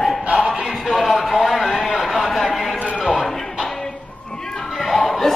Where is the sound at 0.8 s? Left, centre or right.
Centre.